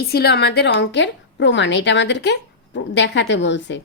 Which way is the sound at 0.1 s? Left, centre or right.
Left.